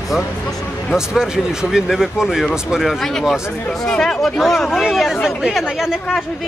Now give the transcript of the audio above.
Так? На ствердженні, що він не виконує розпоряджень власника. Все одно ви як людина, я не кажу, ви.